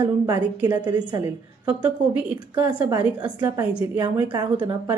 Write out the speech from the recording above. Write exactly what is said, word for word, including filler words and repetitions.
घालून बारीक केला तरी चालेल. फक्त कोबी इतकं असं बारीक असला पाहिजे. यामुळे काय होतं ना.